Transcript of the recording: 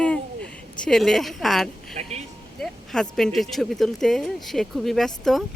ছেলে আর হাজবেন্ডের ছবি তুলতে সে খুবই ব্যস্ত।